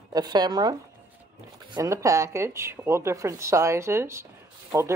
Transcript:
Ephemera in the package, all different sizes, all